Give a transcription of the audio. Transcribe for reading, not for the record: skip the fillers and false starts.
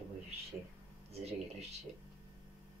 Зрелище.